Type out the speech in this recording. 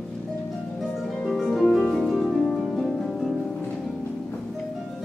(no speech)